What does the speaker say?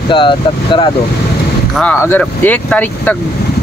तक करा दो। हाँ, अगर 1 तारीख तक।